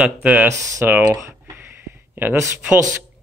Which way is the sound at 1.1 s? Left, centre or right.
Right.